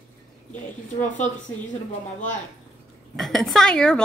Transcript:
Yeah, he's the real focus and using up all my black. It's not your black.